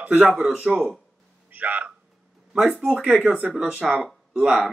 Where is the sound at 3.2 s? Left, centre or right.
Right.